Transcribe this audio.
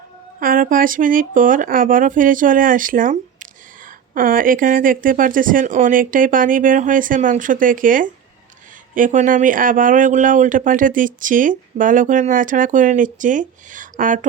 আরও 5 মিনিট পর আবারও ফিরে চলে আসলাম। আর এখানে দেখতে পারতেছেন অনেকটাই পানি বের হয়েছে মাংস থেকে। এখন আমি আবারও এগুলা উল্টে পাল্টে দিচ্ছি, ভালো করে নাড়াচাড়া করে নিচ্ছি। আর।